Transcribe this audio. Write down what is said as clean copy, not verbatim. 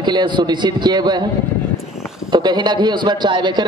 के लिए सुनिश्चित किए हुए हैं, तो कहीं ना कहीं उसमें टाई ब्रेकर।